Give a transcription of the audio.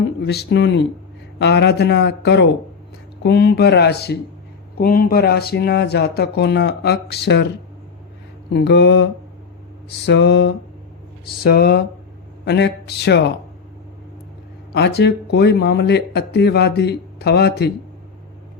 વિષ્ણુની આરાધના કરો. કુંભ રાશિ. કુંભ રાશિના જાતકોના અક્ષર ગ, સ, સ અને ક્ષ. આજે કોઈ મામલે અતિવાદી થવાથી.